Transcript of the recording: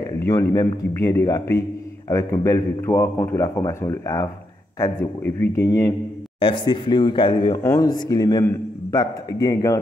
Lyon lui-même qui bien dérapé avec une belle victoire contre la formation Le Havre 4-0. Et puis gagné FC Fleury 91 qui lui-même bat Guingamp.